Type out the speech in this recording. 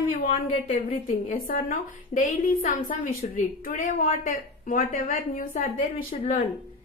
We won't get everything, yes or no? Daily some we should read. Today whatever news are there, we should learn.